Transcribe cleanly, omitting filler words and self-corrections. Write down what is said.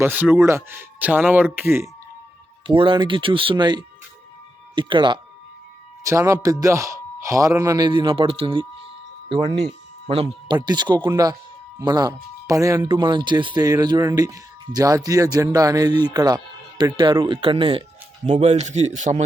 బస్సులు కూడా చాలా వరకు పోవడానికి చూస్తున్నాయి. ఇక్కడ చాలా పెద్ద హారన్ అనేది వినపడుతుంది. ఇవన్నీ మనం పట్టించుకోకుండా మన పని అంటూ మనం చేస్తే, ఇక్కడ చూడండి, జాతీయ జెండా అనేది ఇక్కడ పెట్టారు. ఇక్కడనే మొబైల్స్కి సంబంధించి.